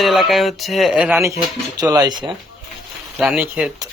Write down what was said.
এলাকায় হচ্ছে রানীক্ষেত চলে আইছে, রানীক্ষেত।